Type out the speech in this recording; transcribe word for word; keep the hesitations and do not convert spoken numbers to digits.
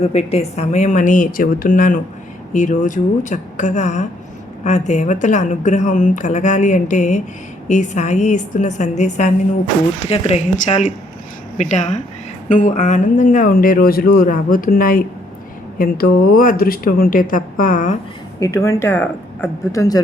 పెట్టే సమయం అని చెబుతున్నాను. ఈరోజు చక్కగా ఆ దేవతల అనుగ్రహం కలగాలి అంటే ఈ సాయి ఇస్తున్న సందేశాన్ని నువ్వు పూర్తిగా గ్రహించాలి బిడ్డ. నువ్వు ఆనందంగా ఉండే రోజులు రాబోతున్నాయి. ఎంతో అదృష్టం ఉంటే తప్ప ఎటువంటి అద్భుతం జరుగు.